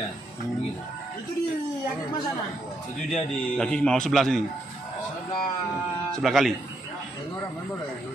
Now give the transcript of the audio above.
Begitu. Itu di Yakima sana. Itu dia di Lagi mau sebelah sini. Sebelah kali.